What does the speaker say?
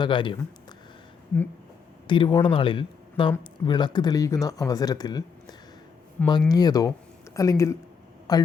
കാര്യം, തിരുവോണനാളിൽ നാം വിളക്ക് തെളിയിക്കുന്ന അവസരത്തിൽ മങ്ങിയതോ അല്ലെങ്കിൽ.